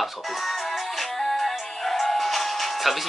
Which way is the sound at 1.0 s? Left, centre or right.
Centre.